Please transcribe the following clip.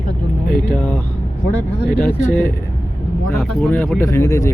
এইটা হচ্ছে পুরোনো এয়ারপোর্টটা ভেঙে দিয়েছে।